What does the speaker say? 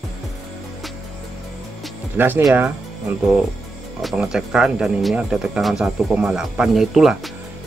Jelas nih ya untuk pengecekan, dan ini ada tegangan 1,8 ya itulah.